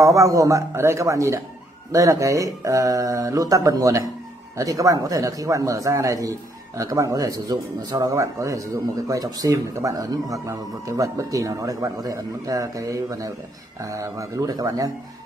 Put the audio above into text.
Có bao gồm ạ, ở đây các bạn nhìn ạ, đây là cái nút tắt bật nguồn này. Đấy, thì các bạn có thể là khi các bạn mở ra này thì các bạn có thể sử dụng, sau đó các bạn có thể sử dụng một cái que chọc sim để các bạn ấn, hoặc là một cái vật bất kỳ nào đó để các bạn có thể ấn cái vật này vào cái nút này các bạn nhé.